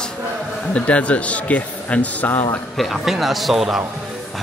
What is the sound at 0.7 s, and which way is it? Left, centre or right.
Speech, left.